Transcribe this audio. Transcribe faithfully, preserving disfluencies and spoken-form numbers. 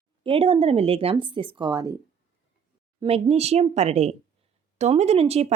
ఏడు వందల మిల్లీగ్రామ్స్ తీసుకోవాలి. Magnesium per day తొమ్మిది నుంచి.